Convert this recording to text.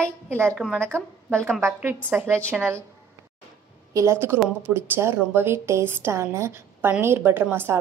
Hi எல்லாருக்கும் வணக்கம். Welcome back to it's Akila channel. எல்லாத்துக்கும் ரொம்ப பிடிச்ச ரொம்பவே டேஸ்டான பன்னீர் பட்டர் மசாலா.